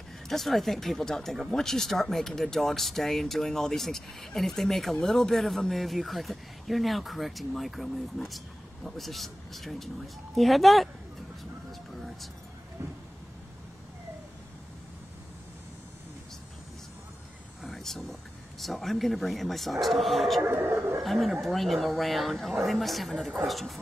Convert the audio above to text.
That's what I think people don't think of. Once you start making a dog stay and doing all these things, and if they make a little bit of a move, you correct it. You're now correcting micro movements. What was a strange noise? You heard that? I think it was one of those birds. Maybe it was the puppies. All right, so look. So I'm going to bring, and my socks don't match. I'm going to bring him around. Oh, they must have another question for